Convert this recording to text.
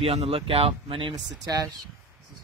Be on the lookout. My name is Satesh. This is